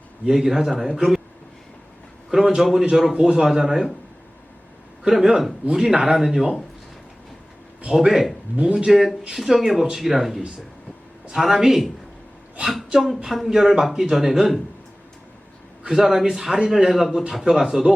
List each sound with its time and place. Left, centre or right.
0.3 s a man's voice: centre
2.6 s a man's voice: centre
5.0 s a man's voice: centre
7.9 s a man's voice: centre
8.6 s a man's voice: centre
8.9 s speech: centre
12.9 s speech: centre
15.9 s a man's voice: centre